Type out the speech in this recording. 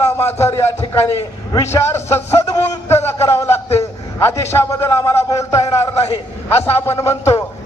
मात्र या ठिकाणी विचार सत्सद्बुद्ध करावा लागते. आदेशाबद्दल आम्हाला बोलता येणार नाही असं आपण म्हणतो.